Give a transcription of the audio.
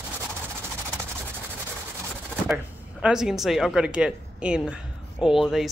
As you can see, I've got to get in all of these.